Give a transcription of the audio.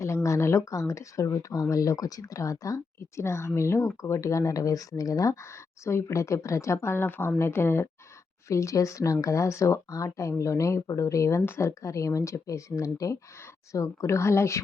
తెలంగాణలో కాంగ్రెస్ ప్రభుత్వం అమల్లోకి వచ్చిన తర్వాత ఇచ్చిన హామీలను ఒక్కొక్కటిగా నెరవేరుస్తుంది కదా. సో ఇప్పుడైతే ప్రజాపాలన ఫామ్ని అయితే ఫిల్ చేస్తున్నాం కదా. సో ఆ టైంలోనే ఇప్పుడు రేవంత్ సర్కార్ ఏమని చెప్పేసిందంటే, సో గృహలక్ష్మి.